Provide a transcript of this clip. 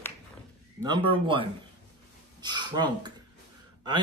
Number one, trunk. I